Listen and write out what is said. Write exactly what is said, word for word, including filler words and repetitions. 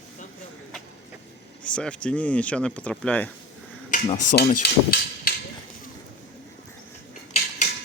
Все в тіні, нічого не потрапляє на сонечко.